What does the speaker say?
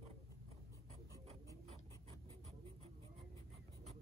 (no speech)